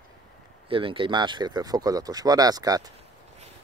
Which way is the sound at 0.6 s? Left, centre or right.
Right.